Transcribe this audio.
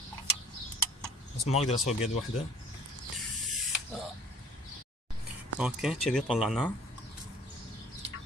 بس ما أقدر أسوي بيد واحدة. Okay، كذي طلعناه.